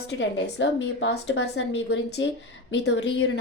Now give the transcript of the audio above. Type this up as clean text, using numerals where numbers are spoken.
10 డేస్లో మీ past person మీ గురించి మీతో రీయూనియన్.